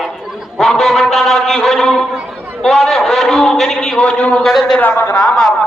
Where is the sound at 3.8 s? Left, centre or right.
Centre.